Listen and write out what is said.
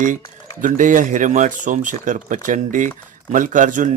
Dundayya Hiremath, Somashekar ಪಚಂಡಿ, Mallikarjun.